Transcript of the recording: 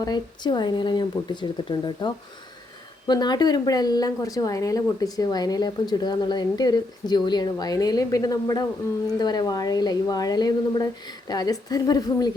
കുറച്ച് വയനയില ഞാൻ പൊട്ടിച്ചെടുത്തിട്ടുണ്ട് കേട്ടോ. അപ്പോൾ നാട്ടിൽ വരുമ്പോഴെല്ലാം കുറച്ച് വയനയില പൊട്ടിച്ച് വയനയിലപ്പം ചുടുക എന്നുള്ളത് എന്റെ ഒരു ജോലിയാണ്. വയനയിലയും പിന്നെ നമ്മുടെ എന്താ പറയുക വാഴയില, ഈ വാഴയിലയൊന്നും നമ്മുടെ രാജസ്ഥാൻ മരുഭൂമിയിൽ.